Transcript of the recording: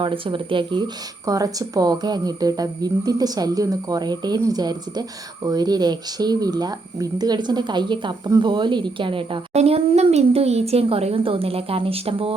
തുടച്ച് വൃത്തിയാക്കി കുറച്ച് പുക അങ്ങിട്ട് കേട്ടോ. ബിന്ദിന്റെ ശല്യം ഒന്ന് കുറയട്ടെ എന്ന് വിചാരിച്ചിട്ട് ഒരു രക്ഷയുമില്ല. ബിന്ദു കടിച്ചെന്റെ കൈയൊക്കെ അപ്പം പോലെ ഇരിക്കുകയാണ് കേട്ടോ. ഇനിയൊന്നും ബിന്ദു ഈച്ചയും കുറയും തോന്നില്ല. കാരണം ഇഷ്ടംപോലെ.